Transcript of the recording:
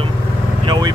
You know, we